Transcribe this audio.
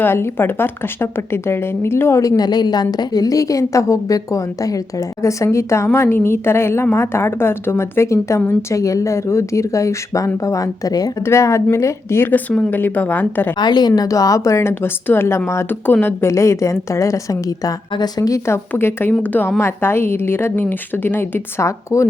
ಅಲ್ಲಿ ಪಡಬಾರ್ದು ಕಷ್ಟಪಟ್ಟಿದ್ದಾಳೆ, ನಿಲ್ಲೂ ಅವಳಿಗೆ ನೆಲೆ ಇಲ್ಲ ಅಂದ್ರೆ ಎಲ್ಲಿಗೆ ಅಂತ ಹೋಗ್ಬೇಕು ಅಂತ ಹೇಳ್ತಾಳೆ. ಆಗ ಸಂಗೀತ, ಅಮ್ಮ ನೀನ್ ಈ ತರ ಎಲ್ಲ ಮಾತಾಡಬಾರ್ದು, ಮದ್ವೆಗಿಂತ ಮುಂಚೆ ಎಲ್ಲರೂ ದೀರ್ಘಾಯುಷ್ಮಾನ್ ಭವ ಅಂತಾರೆ, ಮದ್ವೆ ಆದ್ಮೇಲೆ ದೀರ್ಘ ಸುಮಂಗಲಿ ಭವ ಅಂತಾರೆ. ತಾಳಿ ಅನ್ನೋದು ಆಭರಣದ ವಸ್ತು ಅಲ್ಲಮ್ಮ, ಅದಕ್ಕೂ ಅನ್ನೋದು ಬೆಲೆ ಇದೆ ಅಂತಾಳೆ ಸಂಗೀತ. ಆಗ ಸಂಗೀತ ಅಪ್ಪುಗೆ ಕೈ ಮುಗ್ದು, ಅಮ್ಮ ತಾಯಿ ಇಲ್ಲಿರೋದ್ ನೀನ್ ಇಷ್ಟು ದಿನ ಇದ್ದಿದ್ ಸಾಕು.